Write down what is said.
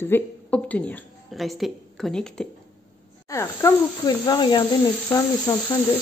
Devez obtenir. Restez connectés. Alors, comme vous pouvez le voir, regardez mes pommes, ils sont en train de